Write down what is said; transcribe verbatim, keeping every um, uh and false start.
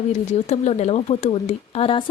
వీరి జీవితంలో నిలవబోతూ ఉంది. ఆ రాశి.